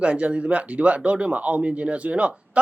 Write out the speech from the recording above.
ကံကြံစည်သမျှဒီတစ်ပတ်အတော်အတွင်းမှာအောင်မြင်ချင်တယ်ဆိုရင်တော့။